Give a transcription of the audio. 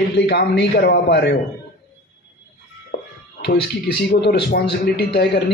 काम नहीं करवा पा रहे हो, तो इसकी किसी को तो रिस्पॉन्सिबिलिटी तय करनी।